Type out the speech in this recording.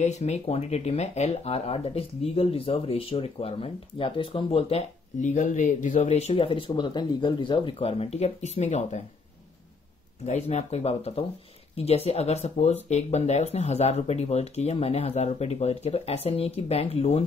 इसमें क्वांटिटेटिव में LRR, that is legal reserve ratio requirement, या तो इसको हम बोलते हैं legal reserve ratio या फिर इसको बोलते हैं legal reserve requirement, ठीक है। इसमें क्या होता है गाइस, मैं आपको एक बात बताता हूँ कि जैसे अगर सपोज एक बंदा है, उसने 1000 रुपए डिपॉजिट किया, मैंने 1000 रुपए डिपॉजिट किया, तो ऐसा नहीं है कि बैंक लोन